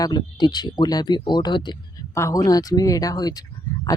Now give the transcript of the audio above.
लागलो. तिचे गुलाबी ओठ होते. पाहूनच मी वेडा व्हायचो.